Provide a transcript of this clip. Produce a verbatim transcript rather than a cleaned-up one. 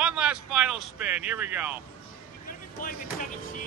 One last final spin. Here we go. We could have been playing the Chuck E. Cheese.